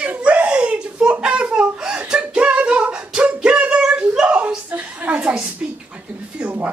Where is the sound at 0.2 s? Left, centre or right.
Right.